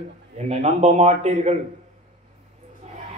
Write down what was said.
என்னை நம்ப மாட்டீர்கள்.